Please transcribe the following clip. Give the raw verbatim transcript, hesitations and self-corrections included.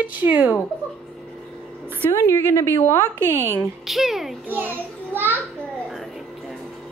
At you. Soon you're gonna be walking. Yes, walker.